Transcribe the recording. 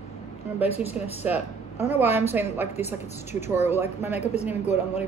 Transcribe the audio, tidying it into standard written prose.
I'm basically just gonna set. I don't know why I'm saying it like this, like it's a tutorial. Like my makeup isn't even good. I'm not even.